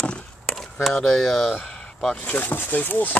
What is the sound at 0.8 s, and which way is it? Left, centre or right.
Speech, centre.